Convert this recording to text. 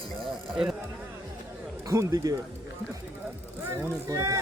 কোন দিকে? অনেক বড়।